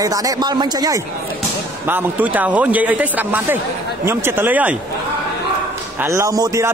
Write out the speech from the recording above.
តានេះបាល់មិញចេញហើយបាទមកទូចតាហូនិយាយអីទេស្ដាប់មិនបានទេខ្ញុំចិត្តតលេហើយឥឡូវមកទៀត។